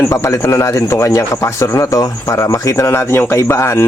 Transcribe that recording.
Papalitan na natin itong kanyang capacitor na to para makita na natin yung kaibaan.